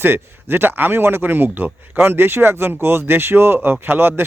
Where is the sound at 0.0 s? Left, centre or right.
Right.